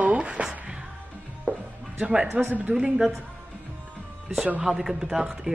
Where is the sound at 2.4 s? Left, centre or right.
Centre.